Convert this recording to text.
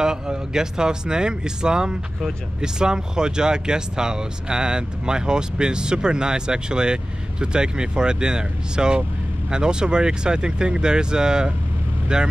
Guest house name Islam Khoja. Islam Khoja Guest House, and my host been super nice actually to take me for a dinner. So, and also very exciting thing, they're